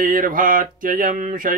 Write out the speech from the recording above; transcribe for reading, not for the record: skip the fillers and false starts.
भात्ययं।